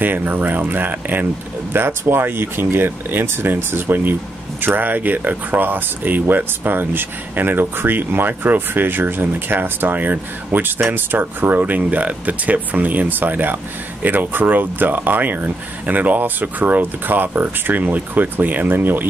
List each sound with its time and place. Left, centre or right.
0.0 s speech: right